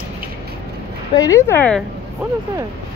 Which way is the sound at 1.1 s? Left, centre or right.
Centre.